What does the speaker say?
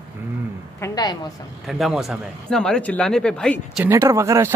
ठंडा है मौसम, ठंडा मौसम है। हमारे चिल्लाने पे भाई जनरेटर वगैरह।